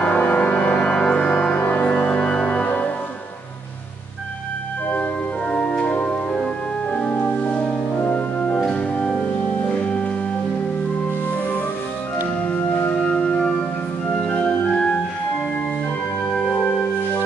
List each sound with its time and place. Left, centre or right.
0.0 s organ: left
1.7 s music: left
2.0 s organ: centre
5.5 s organ: left
5.9 s music: left
6.3 s music: centre
7.2 s music: left
8.1 s organ: left
8.9 s music: left
12.4 s music: left
14.3 s organ: left
16.3 s music: left